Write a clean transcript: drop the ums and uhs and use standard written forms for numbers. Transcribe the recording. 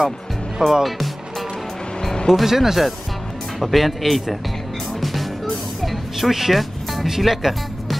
Gewoon. Hoe verzinnen ze het? Wat ben je aan het eten? Soesje. Is hij lekker?